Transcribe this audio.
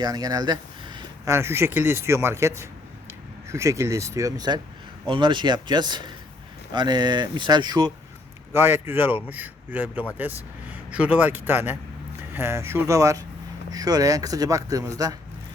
Yani genelde. Yani şu şekilde istiyor market. Şu şekilde istiyor misal. Onları şey yapacağız. Yani misal şu gayet güzel olmuş. Güzel bir domates. Şurada var iki tane. Şurada var. Şöyle yani kısaca baktığımızda.